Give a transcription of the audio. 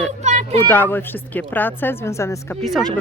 Udały wszystkie prace związane z kaplicą, żeby